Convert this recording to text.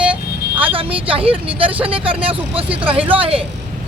आज आम्ही जाहीर निदर्शने करण्यास उपस्थित राहिलो आहे.